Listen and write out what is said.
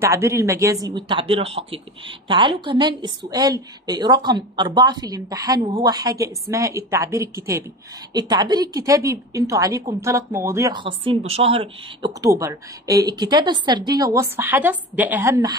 التعبير المجازي والتعبير الحقيقي. تعالوا كمان السؤال رقم 4 في الامتحان، وهو حاجة اسمها التعبير الكتابي. التعبير الكتابي انتوا عليكم 3 مواضيع خاصين بشهر أكتوبر. الكتابة السردية وصف حدث، ده أهم.